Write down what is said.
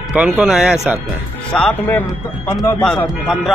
कौन कौन आया है साथ में? साथ में 15-20 आदमी।